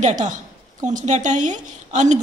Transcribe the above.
Data, कौन सा data है ये?